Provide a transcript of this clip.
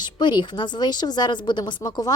Пиріг в нас вийшов, зараз будемо смакувати.